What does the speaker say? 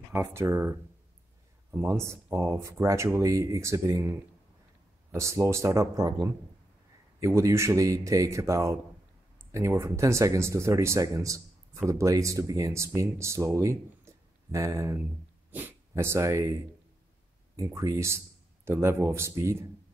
After a month of gradually exhibiting a slow startup problem, it would usually take about anywhere from 10 seconds to 30 seconds for the blades to begin spin slowly. And as I increase the level of speed,